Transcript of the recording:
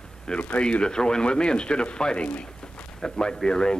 It'll pay you to throw in with me instead of fighting me. That might be arranged.